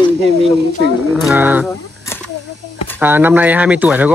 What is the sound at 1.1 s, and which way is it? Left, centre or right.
Speech, centre.